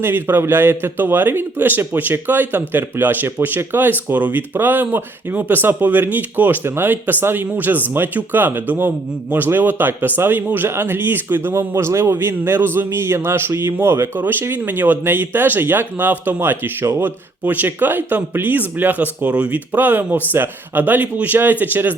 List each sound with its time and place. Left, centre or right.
0.0 s a man's voice: right
11.7 s a man's voice: right